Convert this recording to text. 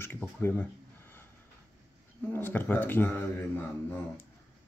Pokupujemy. Skarpetki. Tak, na razie mam, no.